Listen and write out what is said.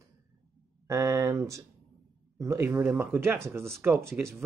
And not even really a Michael Jackson, because the sculpt, he gets